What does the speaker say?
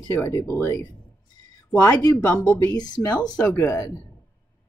Too, I do believe. Why do bumblebees smell so good?